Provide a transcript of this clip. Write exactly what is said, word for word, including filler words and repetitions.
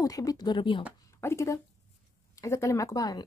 وتحبي تجربيها. بعد كده عايزه اتكلم معاكم بقى عن.